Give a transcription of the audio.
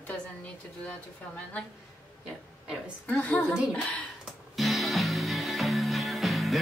Doesn't need to do that to feel manly. Yeah. Anyways, we'll continue.